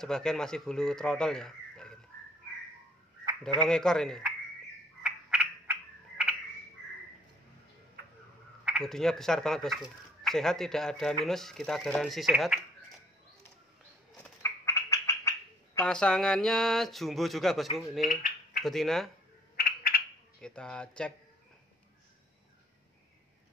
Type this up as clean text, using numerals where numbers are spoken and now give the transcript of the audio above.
Sebagian masih bulu trotol ya, kayak gini. Dorong ekor ini. Bodinya besar banget bosku. Sehat, tidak ada minus, kita garansi sehat. Pasangannya jumbo juga bosku. Ini betina. Kita cek.